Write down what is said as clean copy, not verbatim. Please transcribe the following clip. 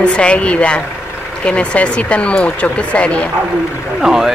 Enseguida, que necesitan mucho, ¿qué sería? No,